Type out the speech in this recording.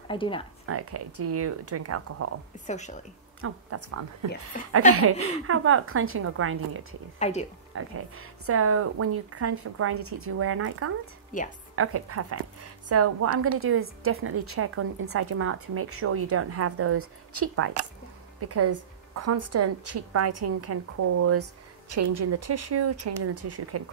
I do not. Okay. Do you drink alcohol? Socially. Oh, that's fun. Yes. Okay. How about clenching or grinding your teeth? I do. Okay. So when you clench or grind your teeth, do you wear a night guard? Yes. Okay, perfect. So what I'm going to do is definitely check on inside your mouth to make sure you don't have those cheek bites, because constant cheek biting can cause change in the tissue. Change in the tissue can